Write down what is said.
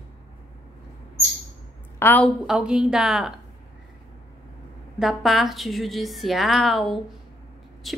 Alguém da parte judicial.